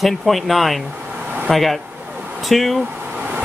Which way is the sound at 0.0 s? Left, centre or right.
Centre.